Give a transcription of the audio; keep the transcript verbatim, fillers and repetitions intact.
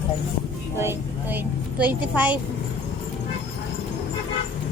Twenty-five.